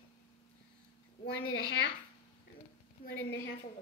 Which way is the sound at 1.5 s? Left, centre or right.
Left.